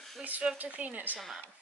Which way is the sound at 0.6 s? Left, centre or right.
Right.